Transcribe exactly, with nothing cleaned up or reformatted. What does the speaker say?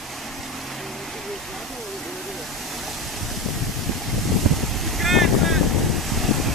Спускается.